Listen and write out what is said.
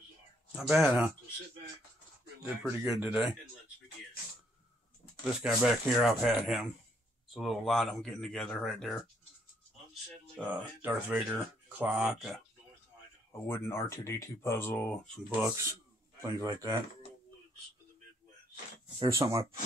Not bad, huh? Did pretty good today. This guy back here, I've had him. It's a little lot I'm getting together right there. Darth Vader clock, a wooden R2-D2 puzzle, some books, things like that. Here's something I